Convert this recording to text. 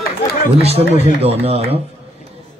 Ulac tamurt anda ur ɣennaɣ ara.